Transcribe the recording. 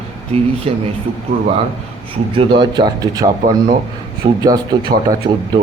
30শে মে শুক্রবার, সূর্যোদয় 4:56, সূর্যাস্ত 6:14।